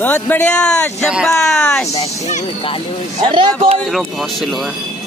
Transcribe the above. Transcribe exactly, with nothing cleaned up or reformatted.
बहुत बढ़िया, शाबाश। अरे चलो बहुत स्लो है।